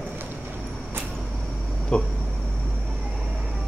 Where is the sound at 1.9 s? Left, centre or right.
Left.